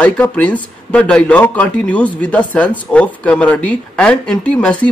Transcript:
Like a prince, the dialogue continues with a sense of camaraderie and intimacy.